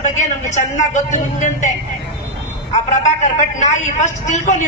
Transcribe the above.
ಬಗ್ಗೆ ನಮ್ಗೆ ಚೆನ್ನಾಗಿ ಗೊತ್ತು ನಿಮ್ಗಂತೆ. ಆ ಪ್ರಭಾಕರ್ ಭಟ್ ನಾಯಿ ಫಸ್ಟ್ ತಿಳ್ಕೊ.